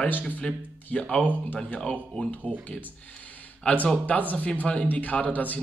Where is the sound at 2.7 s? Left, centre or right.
Left.